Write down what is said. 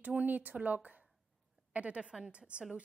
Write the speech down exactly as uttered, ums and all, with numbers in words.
Do need to look at a different solution.